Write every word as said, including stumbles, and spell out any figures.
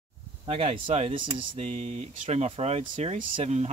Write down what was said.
Okay, so this is the Extreme Off-Road Series seven.